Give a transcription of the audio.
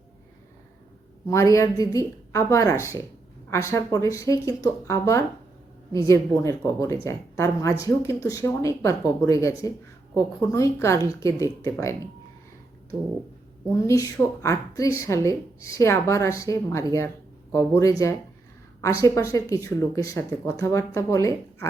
মারিয়ার দিদি আবার আসে। আসার পরে সে কিন্তু আবার নিজের বোনের কবরে যায়। তার মাঝেও কিন্তু সে অনেকবার কবরে গেছে, কখনোই কার্লকে দেখতে পায়নি। তো 1938 সালে সে আবার আসে, মারিয়ার কবরে যায়, আশেপাশের কিছু লোকের সাথে কথাবার্তা বলে।